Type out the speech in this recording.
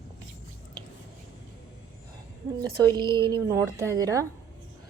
So ಇಲ್ಲಿ ನೀವು ನೋಡ್ತಾ ಇದ್ದೀರಾ.